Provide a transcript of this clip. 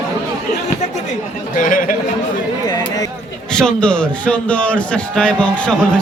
সুন্দর সুন্দর চেষ্টা এবং সফল।